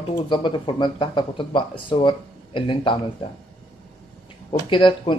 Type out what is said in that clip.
وتظبط ال format بتاعتك وتطبع الصور اللي انت عملتها. وبكده تكون.